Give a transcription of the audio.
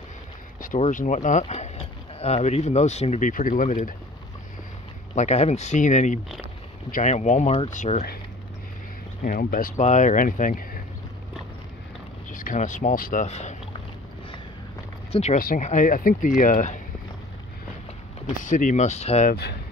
Stores and whatnot. But even those seem to be pretty limited. Like, I haven't seen any giant Walmarts or, you know, Best Buy or anything. Just kind of small stuff. It's interesting. I think the city must have